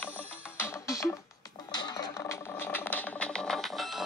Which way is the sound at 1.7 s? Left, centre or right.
Left.